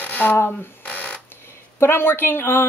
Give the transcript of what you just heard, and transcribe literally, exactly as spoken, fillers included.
Um, but I'm working on